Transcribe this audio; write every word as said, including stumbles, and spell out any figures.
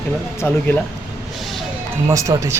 केला, चालू केला तर मस्त वाटायची.